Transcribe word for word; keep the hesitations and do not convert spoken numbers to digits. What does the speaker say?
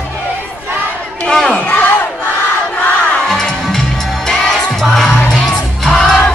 Uh.